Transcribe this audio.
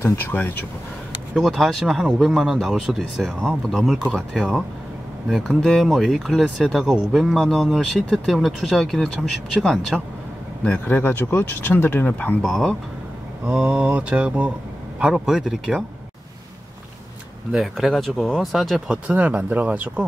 버튼 추가해주고, 요거 다 하시면 한 500만원 나올 수도 있어요. 뭐 넘을 것 같아요. 네, 근데 뭐 A클래스에다가 500만원을 시트 때문에 투자하기는 참 쉽지가 않죠. 네, 그래가지고 추천드리는 방법, 제가 뭐 바로 보여드릴게요. 네, 그래가지고 사제 버튼을 만들어 가지고.